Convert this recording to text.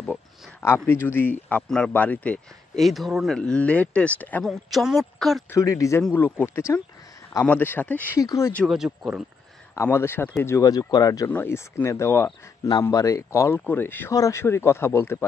আপনি যদি আপনার বাড়িতে এই ধরনের লেটেস্ট এবং চমৎকার 3D ডিজাইনগুলো করতে চান, আমাদের সাথে শীঘ্রই যোগাযোগ করুন। আমাদের সাথে যোগাযোগ করার জন্য স্ক্রিনে দেওয়া নাম্বারে কল করে সরাসরি কথা বলতে পারেন।